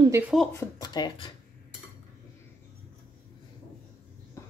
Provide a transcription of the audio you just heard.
نضيفو في الدقيق.